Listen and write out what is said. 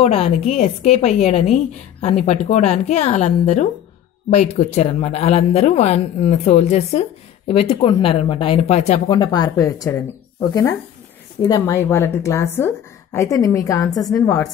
పట్టుకోవడానికి, ఎస్కేప్ అయ్యాడని అన్ని పట్టుకోవడానికి వాళ్ళందరూ బయటకు వచ్చారనమాట. వాళ్ళందరూ సోల్జర్స్ వెతుక్కుంటున్నారనమాట, ఆయన చెప్పకుండా పారిపోయి వచ్చాడని. ఓకేనా? ఇదమ్మా ఇవాళ క్లాసు. అయితే నేను మీకు ఆన్సర్స్ నేను వాట్సాప్.